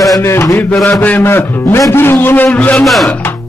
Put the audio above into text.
Ne bi tarata in na, mɛtiri 7nan.